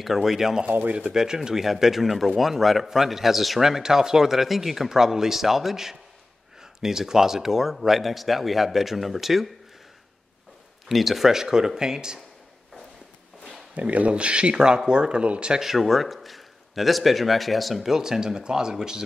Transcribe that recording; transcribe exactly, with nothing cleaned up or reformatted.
Make our way down the hallway to the bedrooms. We have bedroom number one right up front. It has a ceramic tile floor that I think you can probably salvage. Needs a closet door. Right next to that, we have bedroom number two. Needs a fresh coat of paint. Maybe a little sheetrock work or a little texture work. Now this bedroom actually has some built-ins in the closet, which is